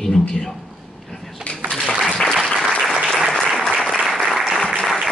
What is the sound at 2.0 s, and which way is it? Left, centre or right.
Applause, centre.